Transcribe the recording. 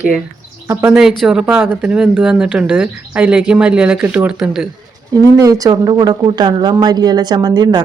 അപ്പം നെയ്ച്ചോറ് പാകത്തിന് വെന്ത് വന്നിട്ടുണ്ട്. അതിലേക്ക് മല്ലിയിലൊക്കെ ഇട്ട് കൊടുത്തിട്ടുണ്ട്. ഇനി നെയ്ച്ചോറിന്റെ കൂടെ കൂട്ടാനുള്ള മല്ലിയില ചമ്മന്തി ഉണ്ടാക്കാം.